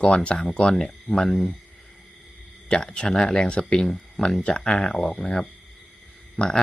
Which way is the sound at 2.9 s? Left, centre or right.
Centre.